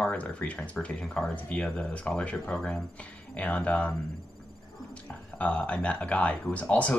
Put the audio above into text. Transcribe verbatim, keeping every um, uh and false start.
Cards or free transportation cards via the scholarship program. And um, uh, I met a guy who was also